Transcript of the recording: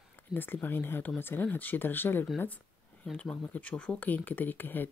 الناس اللي باغيين هادو مثلا، هادشي درجه البنات، يعني نتوما كما كتشوفوا. كاين كذلك.